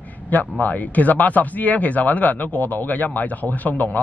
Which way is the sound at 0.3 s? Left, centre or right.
Left.